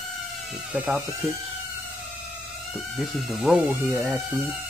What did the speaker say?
So check out the pitch. This is the roll here, actually.